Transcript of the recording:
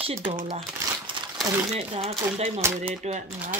8ဒေါ်လာ။ဒါပေမဲ့ဒါကကုန်တိုက်မှာဝယ်တဲ့အတွက်9